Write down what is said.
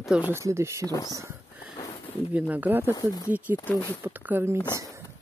Это уже в следующий раз. И виноград этот дикий тоже подкормить.